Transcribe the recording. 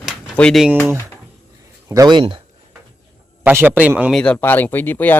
Pwedeng gawin. Pasya frame ang metal paring. Pwede po yan.